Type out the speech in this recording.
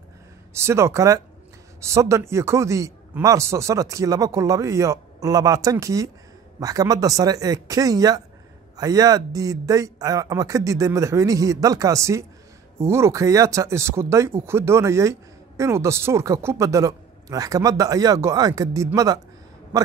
Sidoo kale 31-dii Maarso sanadkii 2022-kii, maxkamadda sare ee Kenya ayaa diiday ama ka diiday madaxweynihii dalkaasi Uhuru Kenyatta isku day uu ku doonayey inuu dastuurka ku bedelo. Maxkamadda ayaa go'aanka diidmada.